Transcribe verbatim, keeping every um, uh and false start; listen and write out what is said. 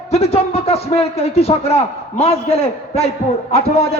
যদি জম্মু কাশ্মীরের কৃষকরা মাস গেলে প্রায় আঠারো হাজার।